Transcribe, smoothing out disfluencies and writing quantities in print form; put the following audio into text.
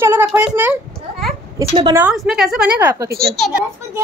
चलो रखो इसमें, इसमें बनाओ, इसमें कैसे बनेगा आपका किचन?